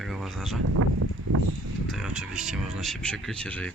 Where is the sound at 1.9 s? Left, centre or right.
Centre.